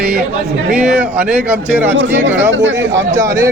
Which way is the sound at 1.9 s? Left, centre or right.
Right.